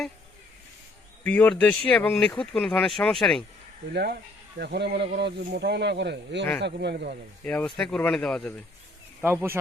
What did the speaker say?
Pure দেশি এবং নিখুঁত, কোনো ধরনের সমস্যা নেই। এগুলা এখন মনে করো যে মোটাও না করে এই অবস্থা কুরবানি দেওয়া যাবে। এই অবস্থায় কোরবানি দেওয়া যাবে, তাও পোষা।